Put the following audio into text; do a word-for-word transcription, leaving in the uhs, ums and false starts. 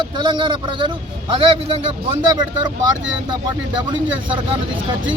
తెలంగాణ ప్రజలు అదే విధంగా బొంద పెడతారు. Bharatiya Janata party double engine సర్కార్ను తీసుకొచ్చి.